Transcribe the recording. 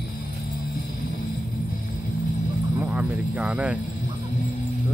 Hmoob Amelikas ne.